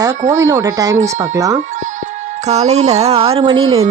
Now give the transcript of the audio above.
கோவிலோட டைமிங்ஸ் பார்க்கலாம். காலையில் 6 மணிலேருந்து.